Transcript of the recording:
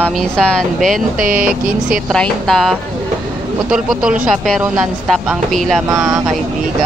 Minsan 20, 15, 30. Putol-putol siya pero non-stop ang pila, mga kaibigan.